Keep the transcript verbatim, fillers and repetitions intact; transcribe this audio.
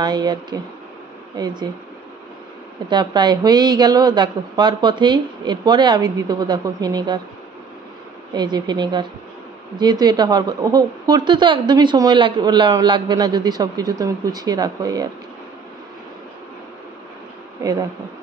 এই আর কি। এই যে এটা প্রায় হয়েই গেল, দেখো হওয়ার পথেই। এরপরে আমি দিয়ে দেবো দেখো ভিনেগার। এই যে ভিনেগার, যেহেতু এটা হওয়ার ও করতে তো একদমই সময় লাগবে না যদি সব কিছু তুমি গুছিয়ে রাখো, এই আর কি। এই দেখো।